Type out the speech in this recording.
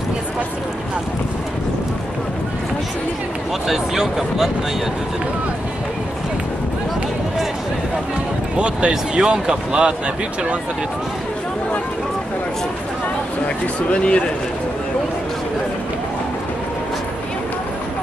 Нет, спасибо, не надо. Фотосъемка платная, люди. Фотосъемка платная. Picture 100. Nějaký suvenýry.